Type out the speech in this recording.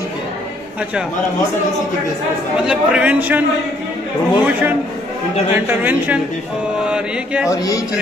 अच्छा, हमारा मॉडल इसी के बेस पर, मतलब prevention, promotion, intervention और ये क्या है? और यही चीज़।